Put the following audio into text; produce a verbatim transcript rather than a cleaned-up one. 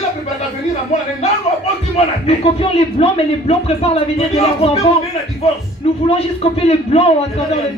Préparaka avenir ya mwana na ye nano aboti mwana te. Nous copions les blancs, mais les blancs préparent l'avenir de leurs enfants. Na divorce. Nous voulons juste copier les blancs à travers les.